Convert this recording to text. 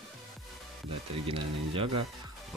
Да, это оригинальная ниндзяго.